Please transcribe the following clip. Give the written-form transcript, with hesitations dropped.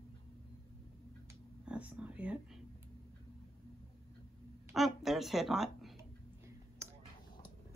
That's not it. Oh, there's headlight.